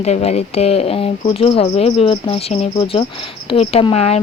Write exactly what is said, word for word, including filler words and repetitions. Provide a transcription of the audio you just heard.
আমাদের বাড়িতে পুজো হবে, বিপদনাশিনী পুজো। তো এটা মার।